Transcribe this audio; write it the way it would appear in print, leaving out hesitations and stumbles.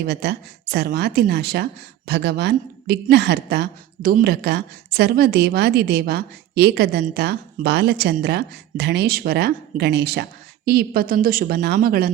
ದೈವತ, ಸರ್ವಾತಿನಾಶ, ಭಗವಾನ್, ವಿಘ್ನಹರ್ತ, ಧೂಮ್ರಕ, ಸರ್ವದೇವಾದಿದೇವ, ಏಕದಂತ, ಬಾಲಚಂದ್ರ, ಧಣೇಶ್ವರ, ಗಣೇಶ. ಈ 21 ಶುಭನಾಮಗಳನ್ನು.